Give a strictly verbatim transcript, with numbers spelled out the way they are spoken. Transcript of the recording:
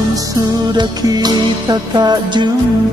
Sudah kita tak jumpa.